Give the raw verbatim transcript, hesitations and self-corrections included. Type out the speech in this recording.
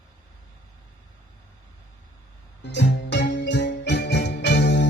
(no speech)